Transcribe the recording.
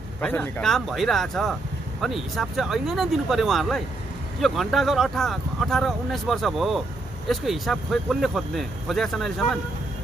होइन, काम भइरहेछ अनि हिसाब चाहिँ अहिले नै दिनु पर्यो उहाँहरूलाई। यो घन्टाघर 18-19 वर्ष भयो, यसको हिसाब खोइ कसले खोज्ने, खोजेको छैन अहिलेसम्म।